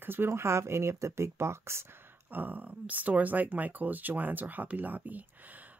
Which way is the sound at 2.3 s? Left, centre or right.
Right.